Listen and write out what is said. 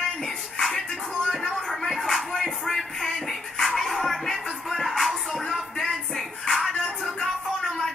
Hit the coin on her, make her boyfriend panic. I heart Memphis, but I also love dancing. I done took off on my.